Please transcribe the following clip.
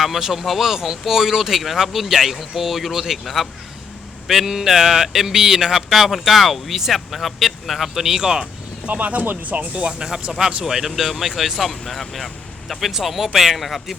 มาชม power ของ Pro Eurotech นะครับ รุ่นใหญ่ของ Pro Eurotech นะครับ เป็นMB นะครับ9,900 VZ นะครับ S นะครับ ตัวนี้ก็เข้ามาทั้งหมดอยู่ 2 ตัวนะครับ สภาพสวยเดิมๆ ไม่เคยซ่อมนะครับนี่ครับจะเป็น 2 หม้อแปลงนะครับที่